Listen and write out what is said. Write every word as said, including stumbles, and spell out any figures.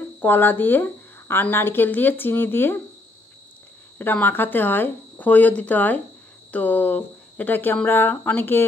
কলা দিয়ে আর নারকেল দিয়ে চিনি দিয়ে এটা মাখাতে হয়, খইও দিতে হয়। তো এটাকে আমরা অনেকে।